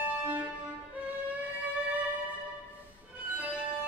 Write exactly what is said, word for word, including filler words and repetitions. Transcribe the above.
(no speech)